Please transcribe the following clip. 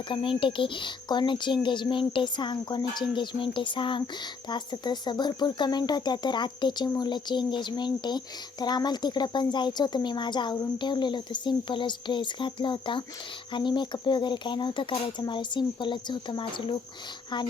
Comment आहे की कोणाची एंगेजमेंट आहे सांग, कोणाची एंगेजमेंट आहे सांग. तर असं तसं भरपूर कमेंट होत्या. तर आत्याची मुलाची एंगेजमेंट आहे, तर आम्हाला तिकडं पण जायचं होतं. मी माझं आवरून ठेवलेलं होतं, सिम्पलच ड्रेस घातला होता आणि मेकअप वगैरे काही नव्हतं करायचं मला, सिम्पलच होतं माझं लुक. आणि.